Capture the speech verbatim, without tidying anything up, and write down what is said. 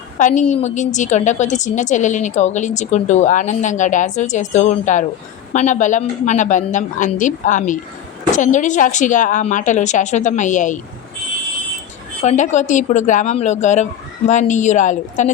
పని ముగించి కొండకోతి చిన్న చెల్లెలిని కౌగిలించుకుంటూ ఆనందంగా డాన్సులు చేస్తూ ఉంటారు. మన బలం మన బంధం అంది ఆమె. చంద్రుడి సాక్షిగా ఆ మాటలు శాశ్వతమయ్యాయి. కొండకోతి ఇప్పుడు గ్రామంలో గౌరవనీయురాలు. తన.